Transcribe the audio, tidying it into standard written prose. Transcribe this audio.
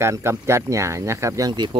การกำจัดหญ้านะครับ อย่างที่ผ